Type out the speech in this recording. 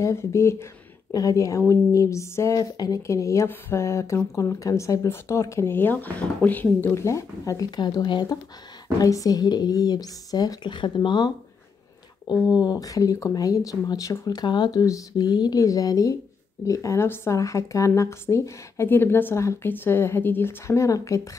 به، غادي يعاونني بزاف. أنا كنعيا كنكون كنصايب الفطور كنعيا، والحمد لله هذا ال cadeau هذا غيسهل عليا بزاف الخدمة. وخليكم معايا نتوما غتشوفوا ال cadeau الزوين اللي جاني، اللي أنا بصراحة كان ناقصني. هذه البنات راه لقيت هذه ديال التحميره، لقيت.